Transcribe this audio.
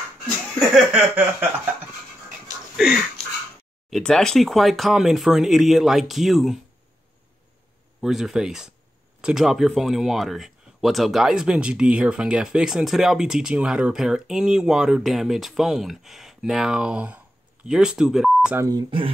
It's actually quite common for an idiot like you, where's your face, to drop your phone in water. What's up guys, Benji D here from Get Fixed, and today I'll be teaching you how to repair any water damaged phone. Now, you're stupid ass, I mean,